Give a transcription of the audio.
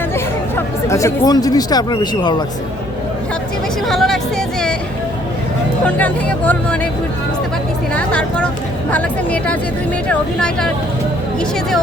সবকিছু। আচ্ছা, কোন জিনিসটা আপনার বেশি ভালো লাগছে? সবচেয়ে বেশি ভালো লাগছে যে কোনখান থেকে বলবো মানে বুঝতে পারতেছি না, তারপরও ভালো লাগছে মেয়েটা যে দুই মেয়েটার অভিনয়টার ইসে যে।